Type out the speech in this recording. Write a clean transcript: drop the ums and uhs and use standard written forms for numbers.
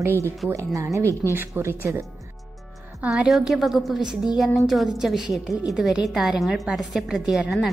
ഇരിക്കൂ എന്നാണ് വിഘ്നേഷ് കുറിച്ചത്. ആരോഗ്യവകുപ്പ് വിശദീകരണം ചോദിച്ച വിഷയത്തിൽ ഇതുവരെ താരങ്ങൾ പരസ്യ പ്രതികരണം.